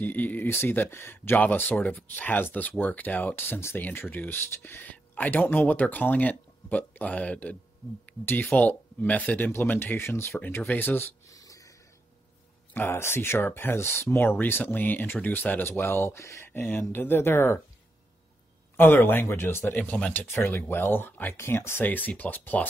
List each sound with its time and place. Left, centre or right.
0.0 s speech: left
4.8 s speech: left
10.7 s speech: left
11.2 s a sound: left
12.7 s speech: left
16.5 s speech: left
18.8 s speech: left
19.7 s speech: left
21.4 s speech: left